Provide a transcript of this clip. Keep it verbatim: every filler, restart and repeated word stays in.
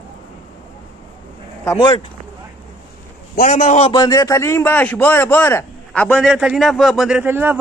Tá morto? Bora, Marrom, a bandeira tá ali embaixo, bora, bora. A bandeira tá ali na van, a bandeira tá ali na van.